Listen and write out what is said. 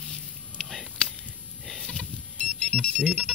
As you can see,